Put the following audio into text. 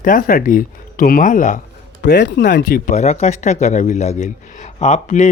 त्यासाठी तुम्हाला प्रयत्नांची पराकाष्ठा करावी लागेल. आपले.